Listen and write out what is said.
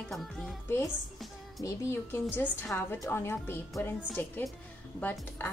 Complete base. Maybe you can just have it on your paper and stick it, but